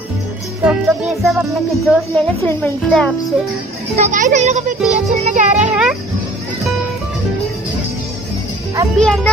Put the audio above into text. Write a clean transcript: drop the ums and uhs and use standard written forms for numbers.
तो हम लोग ये सब अपने किड्स ले लें, फिर मिलते हैं आपसे। तो गाइस हम लोग अभी DHL में जा रहे हैं। अभी हम लोग।